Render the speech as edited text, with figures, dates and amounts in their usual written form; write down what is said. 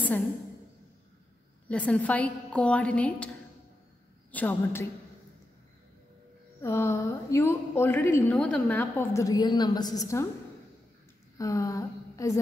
Lesson 5, coordinate geometry. You already know the map of the real number system is.